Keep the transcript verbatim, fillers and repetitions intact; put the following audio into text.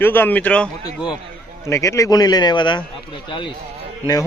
કયું ગામ મિત્રો? મોટી ગોપ. અને કેટલી ગુણી લઈને આવ્યા હતા? આપણે ચાલીસ. ને.